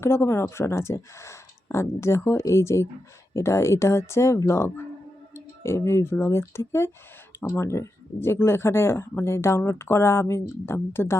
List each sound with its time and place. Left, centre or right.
0.0 s speech: left